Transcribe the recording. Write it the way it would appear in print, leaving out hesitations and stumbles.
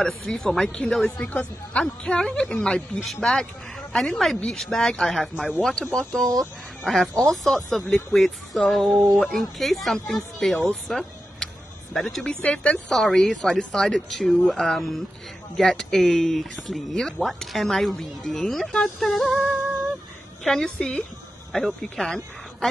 A sleeve for my Kindle is because I'm carrying it in my beach bag, and in my beach bag I have my water bottle, I have all sorts of liquids, so in case something spills, better to be safe than sorry. So I decided to get a sleeve. What am I reading? Da, da, da, da. Can you see? I hope you can.